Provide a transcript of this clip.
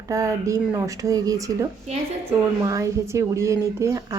একটা ডিম নষ্ট হয়ে গিয়েছিল, তো ওর মা এসেছে উড়িয়ে নিতে।